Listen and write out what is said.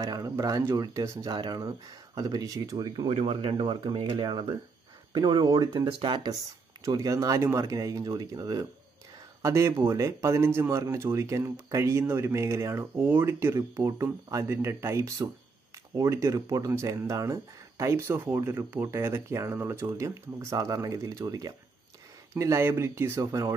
ആരാണ്, branch auditors ആരാണ്, അത് പരീക്ഷയ്ക്ക് ചോദിക്കും. 1 മാർക്ക് 2 മാർക്ക് മേഖലയാണത്. പിന്നെ ഒരു ഓഡിറ്റിന്റെ സ്റ്റാറ്റസ് ചോദിക്കുക, അത് 4 മാർക്കിനായിരിക്കും ചോദിക്കുന്നത്. അതേപോലെ 15 മാർക്കിന് ചോദിക്കാൻ കഴിയുന്ന ഒരു മേഖലയാണ് ഓഡിറ്റ് റിപ്പോർട്ടും അതിന്റെ ടൈപ്സും. ഓഡിറ്റ് റിപ്പോർട്ടെന്ന് വെച്ചാൽ എന്താണ്, types of audit report ഏതൊക്കെയാണെന്നുള്ള ചോദ്യം നമുക്ക് സാധാരണഗതിയിൽ ചോദിക്കാം. ഇനി liabilities of an